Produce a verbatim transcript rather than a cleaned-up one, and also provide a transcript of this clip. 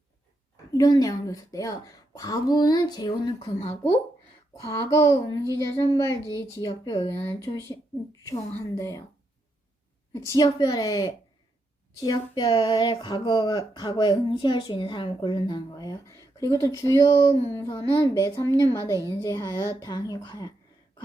이런 내용도 있었대요. 과부는 재혼을 금하고 과거 응시자 선발지 지역별 의원을 초청한대요. 지역별에 지역별의 과거 과거에 응시할 수 있는 사람을 고른다는 거예요. 그리고 또 주요 문서는 매 삼 년마다 인쇄하여 당에.